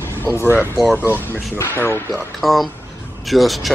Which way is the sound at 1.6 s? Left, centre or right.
Left.